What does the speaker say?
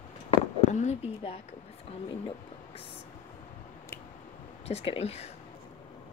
I'm gonna be back with all my notebooks. Just kidding.